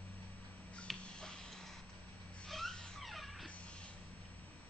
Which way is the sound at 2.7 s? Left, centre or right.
Centre.